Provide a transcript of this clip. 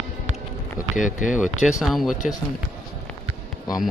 Okay okay, వచ్చేసాం వచ్చేసాం. వామ్మో.